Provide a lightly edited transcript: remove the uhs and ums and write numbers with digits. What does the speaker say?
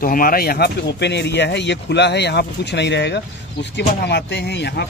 तो हमारा यहाँ पे ओपन एरिया है, ये खुला है, यहाँ पर कुछ नहीं रहेगा। उसके बाद हम आते हैं यहाँ।